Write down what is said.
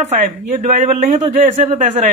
5, ये डिवाइजेबल नहीं है तो जैसे तो तैसे रहेगा।